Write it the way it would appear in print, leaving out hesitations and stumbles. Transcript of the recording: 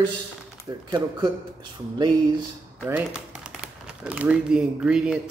They're kettle cooked. It's from Lay's, right? Let's read the ingredient.